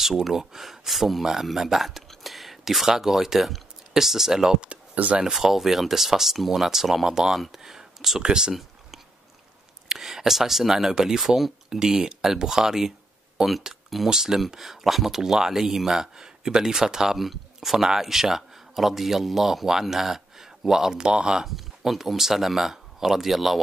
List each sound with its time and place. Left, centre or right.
0.0 s speech: centre
4.9 s speech: right
5.2 s speech: centre
9.9 s speech: centre
21.5 s speech: centre